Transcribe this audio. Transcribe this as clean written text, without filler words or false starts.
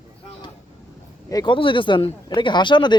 এই কত চাইতেছেন? এটা কি হাসা না?